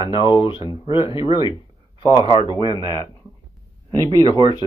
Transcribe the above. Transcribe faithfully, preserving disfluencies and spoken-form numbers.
Nose, and re- he really fought hard to win that. And he beat a horse.